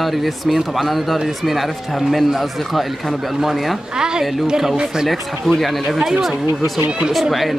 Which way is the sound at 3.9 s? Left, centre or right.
Centre.